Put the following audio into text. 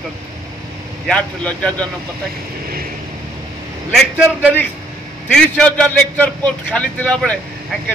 ୟାଠୁ ଲଜ୍ଜାଜନକ କଥା କିଛି। ଲେକ୍ଚର ଯଦି 30,000 ଲେକ୍ଚର ପୋଷ୍ଟ ଖାଲି ଥିଲାବେଳେ।